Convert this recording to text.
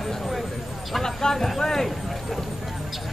No la cargues, güey.